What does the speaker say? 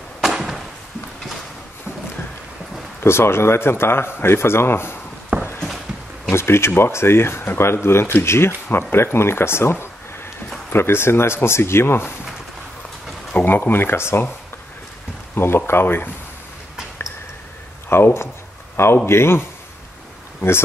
Pessoal, a gente vai tentar aí fazer um Spirit Box aí agora durante o dia, uma pré-comunicação, para ver se nós conseguimos alguma comunicação no local aí. Há alguém nesse